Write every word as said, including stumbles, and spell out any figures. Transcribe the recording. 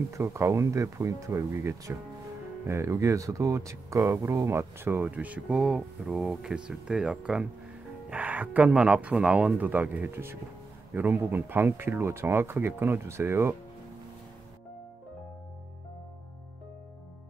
포인트 가운데 포인트가 여기겠죠. 예, 여기에서도 직각으로 맞춰 주시고 이렇게 했을 때 약간 약간만 앞으로 나온 듯하게 해주시고 이런 부분 방필로 정확하게 끊어 주세요.